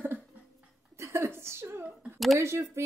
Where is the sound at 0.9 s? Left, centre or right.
Right.